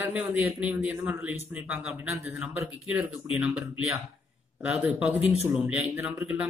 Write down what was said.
எல்லாருமே வந்து ஏற்கனவே வந்து எந்த மாதிரி யூஸ் பண்ணியிருப்பாங்க அப்படின்னா, இந்த நம்பருக்கு கீழே இருக்கக்கூடிய நம்பர் இருக்கு இல்லையா, அதாவது பகுதின்னு சொல்லுவோம் இல்லையா, இந்த நம்பருக்கு எல்லாமே.